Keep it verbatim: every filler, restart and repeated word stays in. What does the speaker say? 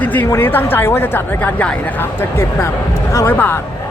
จริงๆ วันนี้ตั้งใจว่าจะจัดรายการใหญ่นะครับ จะเก็บแบบ ห้าร้อย บาท